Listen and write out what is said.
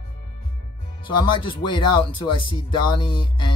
So I might just wait out until I see Donnie.